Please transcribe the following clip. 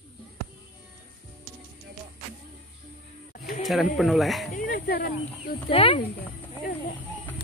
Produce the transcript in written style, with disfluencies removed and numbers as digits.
Jaran penoleh. Ini jaran kuda.